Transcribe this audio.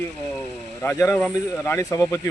राजाराम राणे सभापती.